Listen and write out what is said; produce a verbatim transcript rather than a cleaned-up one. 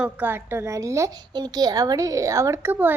നോക്കാം കേട്ടോ. നല്ല എനിക്ക് അവിടെ അവിടേക്ക് പോയ.